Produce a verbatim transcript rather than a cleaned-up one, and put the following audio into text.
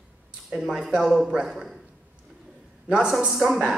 And my fellow brethren. Not some scumbag.